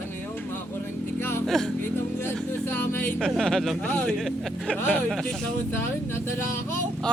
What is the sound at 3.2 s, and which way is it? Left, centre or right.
Speech, centre.